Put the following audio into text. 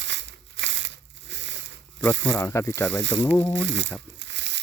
รถของเรานะครับที่จอดไว้ตรงนู้นนะครับ